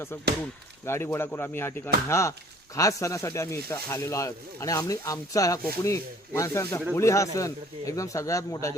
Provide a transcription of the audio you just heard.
असं करून गाडी घोडा करून आम्ही ह्या ठिकाणी ह्या खास सणासाठी आम्ही इथं आलेलो आहोत. आणि आम्ही आमचा ह्या कोकणी माणसांचा होळी हा सण एकदम सगळ्यात मोठा आहे.